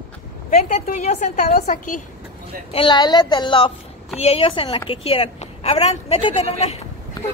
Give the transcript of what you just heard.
Vente tú y yo sentados aquí. En la L de Love. Y ellos en la que quieran. Abraham, métete en una.